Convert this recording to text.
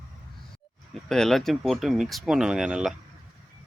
இப்போ எல்லாத்தையும் போட்டு மிக்ஸ் பண்ணணுங்க நல்லா.